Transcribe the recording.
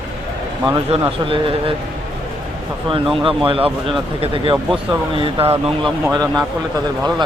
মানুষজন আসলে সবসময় নোংরা ময়লা আবর্জনা থেকে থেকে অভ্যস্ত এবং এটা নোংরা ময়লা না করলে তাদের ভালো লাগে।